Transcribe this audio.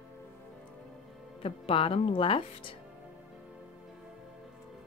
The bottom left.